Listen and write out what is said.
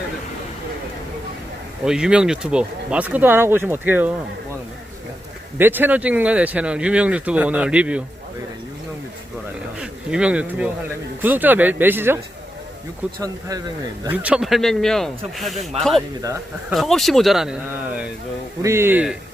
유명 유튜버. 마스크도 안 하고 오시면 어떡해요. 뭐 하는 거야? 내 채널 찍는 거야, 내 채널. 유명 유튜버 오늘 리뷰. 왜 이래? 유명 유튜버라뇨. 유명 유튜버. 유명하려면 구독자가 몇이죠? 6,800명입니다. 6,800명. 1,800만 아닙니다. 턱없이 모자라네. 아, 조금 우리.